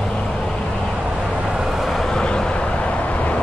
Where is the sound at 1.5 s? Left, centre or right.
Centre.